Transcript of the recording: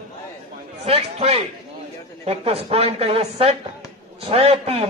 6-3। 21 point का ये set, 6-3।